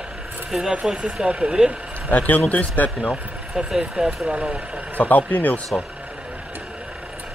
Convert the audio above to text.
Vocês vai pôr esse step ali? É que eu não tenho step, não. Só tem step lá não. Só tá o pneu só.